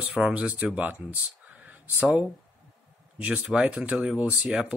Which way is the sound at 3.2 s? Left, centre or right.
Right.